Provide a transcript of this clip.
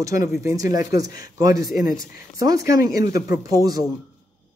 Turn of events in life because God is in it. Someone's coming in with a proposal.